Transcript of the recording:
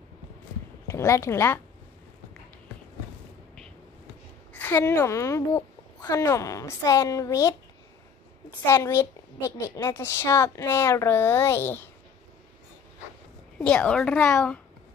ถึงแล้วถึงแล้ว ขนมแซนด์วิช แซนด์วิชเด็กๆน่าจะชอบแน่เลย เดี๋ยวเรา